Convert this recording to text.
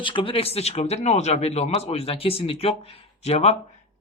Çıkabilir, eksi de çıkabilir. Ne olacağı belli olmaz. O yüzden kesinlik yok. Cevap.